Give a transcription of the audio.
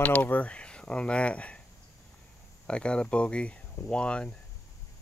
One over on that. I got a bogey. 1.